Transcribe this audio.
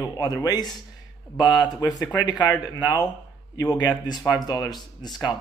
Other ways, but with the credit card now you will get this $5 discount.